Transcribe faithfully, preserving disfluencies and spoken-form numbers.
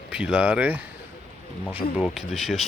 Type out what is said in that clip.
Pilary. Może było kiedyś jeszcze.